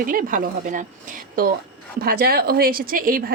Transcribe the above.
গেলে ভালো হবে না। তো ভাজা হয়ে এসেছে। এই।